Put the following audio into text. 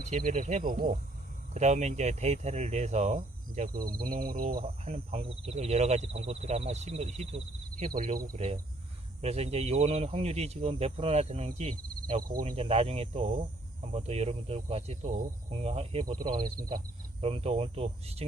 재배를 해보고 그 다음에 이제 데이터를 내서 이제 그 무농으로 하는 방법들을 여러 가지 방법들을 아마 시도해 보려고 그래요. 그래서 이제 이거는 확률이 지금 몇 프로나 되는지 그거는 이제 나중에 또 한번 또 여러분들과 같이 또 공유해 보도록 하겠습니다. 그럼 또 오늘 또 시청.